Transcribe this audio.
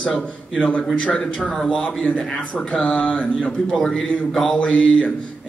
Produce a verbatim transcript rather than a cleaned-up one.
So, you know, like we tried to turn our lobby into Africa, and, you know, people are eating ugali and,